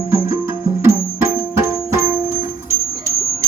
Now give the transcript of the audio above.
(no speech)